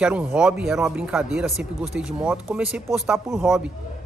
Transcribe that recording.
Era um hobby, era uma brincadeira, sempre gostei de moto. Comecei a postar por hobby.